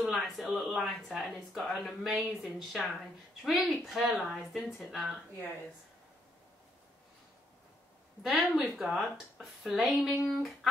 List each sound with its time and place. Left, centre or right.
0.2 s speech: centre
8.2 s speech: centre